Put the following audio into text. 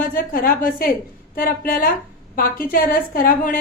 जर खराब असेल तर आपल्याला बाकीचा रस खराब होण्या.